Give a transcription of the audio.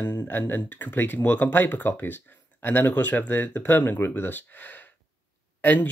and completing work on paper copies. And then, of course, we have the permanent group with us. And